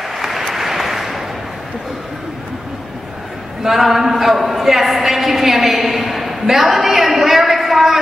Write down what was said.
Not on? Oh, yes, thank you, Cami. Melody and Blair McFarland.